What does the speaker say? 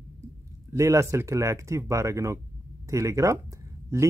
ሌላ ስልክ ላይ active ባረግነው ቴሌግራም።